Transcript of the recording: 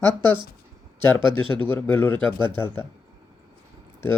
आत्ताच 4-5 दिवसाअगोदर बेलोराचा अपघात झाला होता. तर.